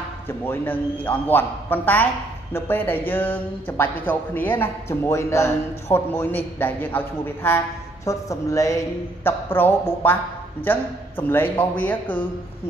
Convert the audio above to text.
ជាមួយនឹង Eon 1 ប៉ុន្តែនៅពេលដែលយើងច្បាច់វាចូលគ្នាណាជាមួយនឹងឈុតមួយនេះដែលយើងឲ្យឈ្មោះវាថាឈុតសំឡេងទឹក Pro ប៊ូបាសអញ្ចឹងសំឡេងរបស់វាគឺ